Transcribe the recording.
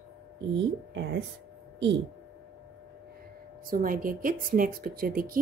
E S E. So my dear kids, next picture देखिए।